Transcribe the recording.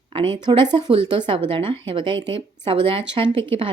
आणि थोडासा फुलतो साबुदाणा. हे बघा, इथे साबुदाणा छानपैकी.